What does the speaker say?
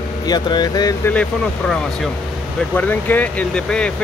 Y a través del teléfono es programación. Recuerden que el DPF